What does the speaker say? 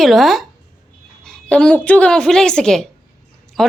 হলো? হ্যাঁ, মুখ চোখ এমন ফুলে গেছে কে?